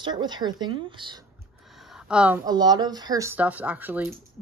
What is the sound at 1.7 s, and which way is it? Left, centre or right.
Speech, centre.